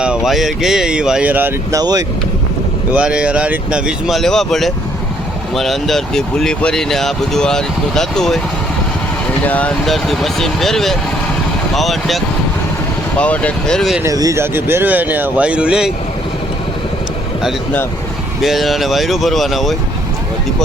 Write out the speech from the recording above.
Wire કહીએ એ wire આ રીતના હોય. એ વાયર આ રીતના વીજમાં લેવા પડે. અમારે અંદરથી ભૂલી ભરીને આ બધું આ રીતનું થતું હોય. એને આ અંદરથી મશીન ફેરવે, પાવર ટેક ફેરવે ને વીજ આખી ફેરવે અને વાયરું લે. આ રીતના બે જણાને વાયરું ભરવાના હોય. દીપક.